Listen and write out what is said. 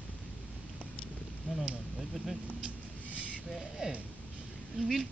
No, no, no. Wait, wait, wait. Hey. He will.